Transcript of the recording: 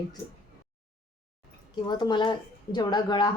किंवा तुम्हाला जेवढा गळा.